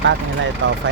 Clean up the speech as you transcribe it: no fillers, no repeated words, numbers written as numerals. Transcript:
ปลั๊กนี่ไล่ต่อไฟ